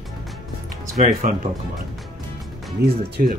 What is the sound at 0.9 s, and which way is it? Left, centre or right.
Speech, right.